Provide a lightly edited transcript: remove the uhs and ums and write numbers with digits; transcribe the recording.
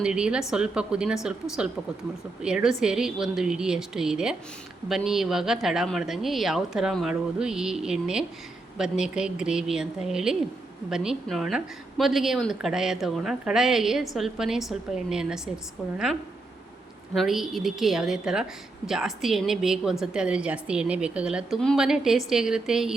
ಇಡಿಯಿಲ್ಲ, ಸ್ವಲ್ಪ ಪುದೀನ ಸ್ವಲ್ಪ, ಸ್ವಲ್ಪ ಕೊತ್ತಂಬರಿ ಸೊಪ್ಪು, ಎರಡೂ ಸೇರಿ ಒಂದು ಇಡಿಯಷ್ಟು ಇದೆ. ಬನ್ನಿ, ಇವಾಗ ತಡ ಮಾಡ್ದಂಗೆ ಯಾವ ಥರ ಮಾಡುವುದು ಈ ಎಣ್ಣೆ ಬದನೆಕಾಯಿ ಗ್ರೇವಿ ಅಂತ ಹೇಳಿ ಬನ್ನಿ ನೋಡೋಣ. ಮೊದಲಿಗೆ ಒಂದು ಕಡಾಯ ತೊಗೋಣ. ಕಡಾಯಿಗೆ ಸ್ವಲ್ಪನೇ ಸ್ವಲ್ಪ ಎಣ್ಣೆಯನ್ನು ಸೇರಿಸ್ಕೊಳ್ಳೋಣ. ನೋಡಿ, ಇದಕ್ಕೆ ಯಾವುದೇ ಥರ ಜಾಸ್ತಿ ಎಣ್ಣೆ ಬೇಕು ಅನಿಸುತ್ತೆ, ಆದರೆ ಜಾಸ್ತಿ ಎಣ್ಣೆ ಬೇಕಾಗಲ್ಲ. ತುಂಬಾ ಟೇಸ್ಟಿಯಾಗಿರುತ್ತೆ.